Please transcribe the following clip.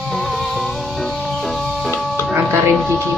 Antarin Kiki.